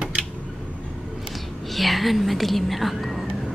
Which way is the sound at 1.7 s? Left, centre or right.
Centre.